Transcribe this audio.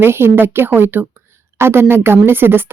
ಹಿಂದಕ್ಕೆ ಹೋಯಿತು. ಅದನ್ನ ಗಮನಿಸಿದ.